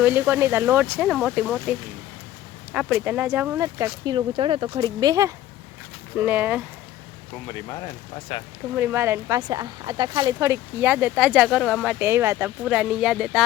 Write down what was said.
ઓલી કોની તો લોટ છે ને મોટી મોટી. આપણી તો ના જવું નથી, કાંઈક ખીરું ચડે તો ઘડીક બેહે ને ઘુમરી મારે ને પાછા. ઘુમરી મારે ને પાછા. આ તો ખાલી થોડીક યાદ તાજા કરવા માટે આવ્યા હતા, પુરાની યાદ.